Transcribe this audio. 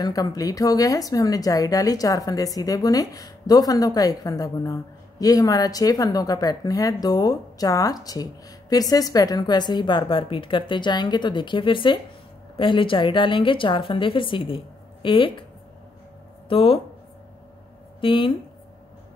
Complete हो गया है। इसमें हमने जाई डाली, 4 फंदे सीधे बुने, 2 फंदों का एक फंदा बुना। ये हमारा 6 फंदों का पैटर्न है, 2 4 6। फिर से इस पैटर्न को ऐसे ही बार बार रिपीट करते जाएंगे। तो देखिए फिर से पहले जाई डालेंगे, 4 फंदे, फिर सीधे, 1 2 3।